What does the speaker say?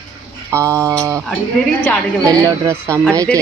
ఆ yellow dress అమ్మాయి.